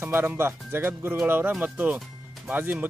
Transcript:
ಸಮಾರಂಭ ಜಗದ್ಗುರುಗಳವರ ಮತ್ತು ಮಾಜಿ.